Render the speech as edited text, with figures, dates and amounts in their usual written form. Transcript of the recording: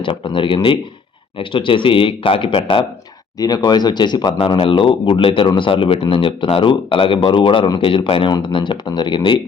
చెప్పడం జరిగింది. నెక్స్ట్ వచ్చేసి కాకిపెట్ట. దీని యొక్క వయసు వచ్చేసి 14 నెలలు. గుడ్లు అయితే 2 సార్లు పెట్టిందని చెప్తున్నారు. అలాగే బరువు కూడా 2 కేజీల పైనే ఉంటుందని చెప్పడం జరిగింది.